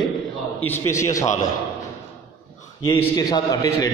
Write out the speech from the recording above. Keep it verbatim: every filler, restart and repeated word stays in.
Spacious hall है। ये इसके साथ अटैच।